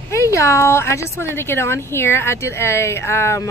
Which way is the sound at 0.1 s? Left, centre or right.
Left.